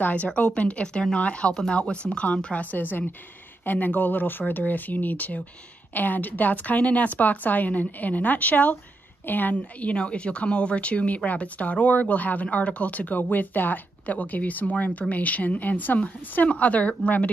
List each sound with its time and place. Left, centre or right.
0.0 s speech: left